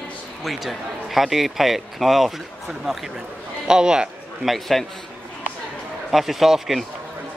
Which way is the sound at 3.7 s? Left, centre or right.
Centre.